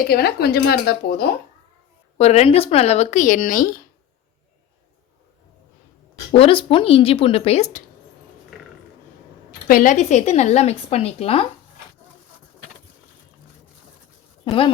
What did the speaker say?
சேர்க்க வேணால், கொஞ்சமாக இருந்தால் போதும். ஒரு 2 ஸ்பூன் அளவுக்கு எண்ணெய், 1 ஸ்பூன் இஞ்சி பூண்டு பேஸ்ட். இப்போ எல்லாத்தையும் சேர்த்து நல்லா மிக்ஸ் பண்ணிக்கலாம். இந்த மாதிரி.